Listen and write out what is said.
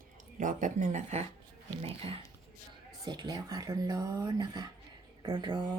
รอแป๊บหนึ่งนะคะ เห็นไหมคะ เสร็จแล้วค่ะร้อนๆนะคะ ร้